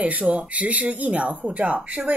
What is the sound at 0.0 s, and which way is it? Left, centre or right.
Speech, right.